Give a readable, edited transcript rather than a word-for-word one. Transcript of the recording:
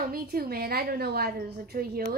Me too, man. I don't know why there's a tree here.